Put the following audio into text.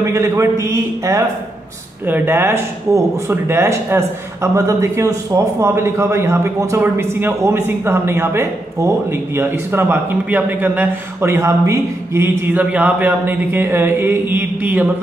में क्या लिखा हुआ है TF-O sorry -S। अब मतलब देखिए सॉफ्ट वहाँ पे लिखा हुआ है, यहाँ पे कौन सा वर्ड मिसिंग है, ओ मिसिंग था, हमने यहाँ पे ओ लिख दिया। इसी तरह बाकी में भी आपने करना है और यहाँ भी यही चीज़। अब यहाँ पे आपने देखें AET, मतलब।